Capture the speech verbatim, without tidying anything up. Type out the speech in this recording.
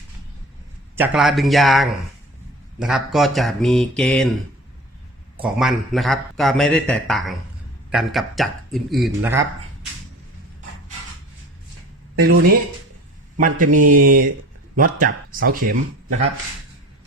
จักราดึงยาง นะครับ ก็จะมีเกณฑ์ ของมันนะครับ ก็ไม่ได้แตกต่างกันกับจักรอื่นๆนะครับ ในรูนี้ มันจะมีน็อตจับเสาเข็มนะครับ